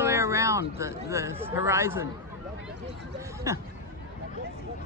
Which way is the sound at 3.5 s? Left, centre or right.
Centre.